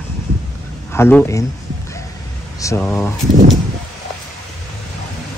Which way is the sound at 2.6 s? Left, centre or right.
Centre.